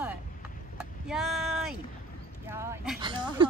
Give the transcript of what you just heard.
やーい。やーい。